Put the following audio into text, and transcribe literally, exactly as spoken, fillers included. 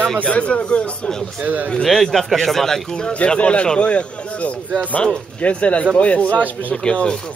גזל הגוי אסור. זה דווקא שמעתי. גזל על גוי אסור. מה? גזל על גוי אסור. מפורש בשולחן ערוך.